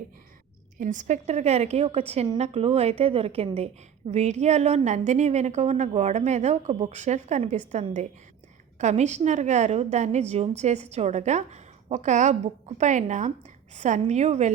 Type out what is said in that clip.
Inspector గారికి ఒక చిన్న క్లూ అయితే దొరికింది. వీడియోలో నందిని వెనుక ఉన్న గోడ మీద ఒక బుక్ షెల్ఫ్ కనిపిస్తుంది. కమిషనర్ గారు దాన్ని జూమ్ చేసి చూడగా ఒక బుక్ పైన సన్వ్యూ.